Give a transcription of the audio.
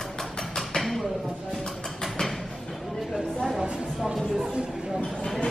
On est comme ça, et ensuite, dessus.